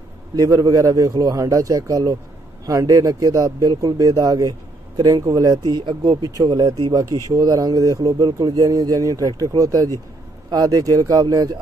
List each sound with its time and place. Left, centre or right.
0.4 s speech: right
5.7 s speech: right
6.4 s speech: right